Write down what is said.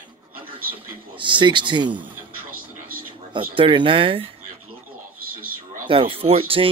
16, a 39, got a 14.